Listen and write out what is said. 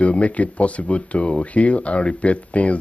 To make it possible to heal and repair things.